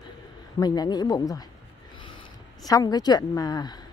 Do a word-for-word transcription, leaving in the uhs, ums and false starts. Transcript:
Mình đã nghĩ bụng rồi. Xong cái chuyện mà.